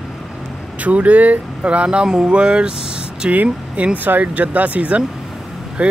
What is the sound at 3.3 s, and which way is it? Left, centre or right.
Speech, right.